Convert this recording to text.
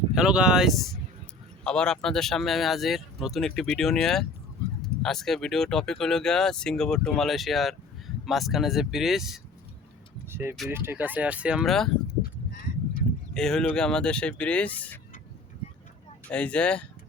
Hello guys, আবার আপনাদের সামনে আমি হাজির নতুন একটি ভিডিও নিয়ে। আজকে ভিডিও টপিক হলো গিয়া সিঙ্গাপুর টু মালয়েশিয়ার মাঝখানে যে ব্রিজ, সেই ব্রিজটির কাছে আসছি আমরা। এই হইল গিয়ে আমাদের সেই ব্রিজ। এই যে।